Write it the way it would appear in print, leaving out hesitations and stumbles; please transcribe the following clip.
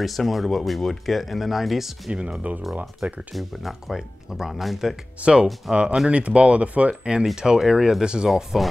Similar to what we would get in the 90s, even though those were a lot thicker too, but not quite LeBron 9 thick. So underneath the ball of the foot and the toe area, this is all foam.